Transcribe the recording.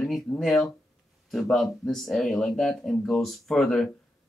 Underneath the nail to about this area like that, and goes further.